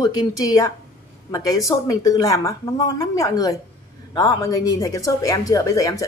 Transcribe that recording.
Kim chi á, mà cái sốt mình tự làm á, nó ngon lắm mọi người. Đó, mọi người nhìn thấy cái sốt của em chưa? Bây giờ em sẽ